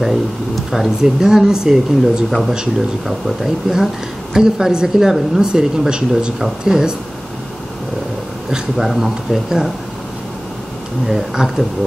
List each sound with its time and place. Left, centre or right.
0.7 s speech: centre
8.5 s speech: centre
11.1 s speech: centre